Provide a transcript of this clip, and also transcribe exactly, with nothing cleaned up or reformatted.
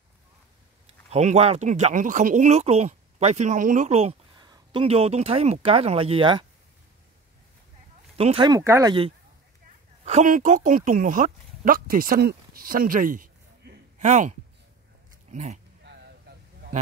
Hôm qua là Tuấn giận, Tuấn không uống nước luôn, quay phim không uống nước luôn. Tuấn vô Tuấn thấy một cái rằng là gì vậy? Tuấn thấy một cái là gì? Không có con trùng nào hết, đất thì xanh xanh rì, thấy không? Này.